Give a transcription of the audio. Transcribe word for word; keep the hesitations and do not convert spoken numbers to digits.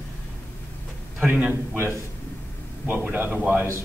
Putting it with what would otherwise